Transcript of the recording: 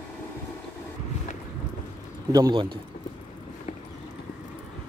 Идем, Блонди.